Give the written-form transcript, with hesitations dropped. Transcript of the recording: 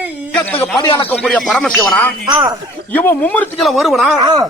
படி அளக்கக்கூடிய பரமசிவனா, இவன் மும்மூர்த்திகளை ஒருவனா?